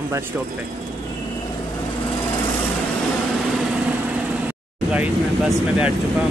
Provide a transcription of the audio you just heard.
Bus stop पे। Guys मैं बस में बैठ चुका हूँ।